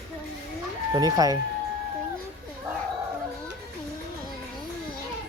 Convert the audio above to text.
ตัวนี้ใคร ตัวนี้